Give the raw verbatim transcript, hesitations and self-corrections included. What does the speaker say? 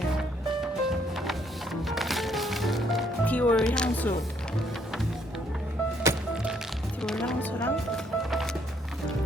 디올 향수. 디올 향수랑.